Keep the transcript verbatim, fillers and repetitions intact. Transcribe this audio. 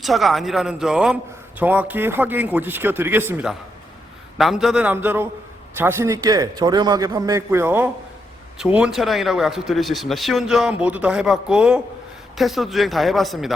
차가 아니라는 점 정확히 확인 고지시켜 드리겠습니다. 남자 대 남자로 자신있게 저렴하게 판매했고요. 좋은 차량이라고 약속드릴 수 있습니다. 시운전 모두 다 해봤고 테스트 주행 다 해봤습니다.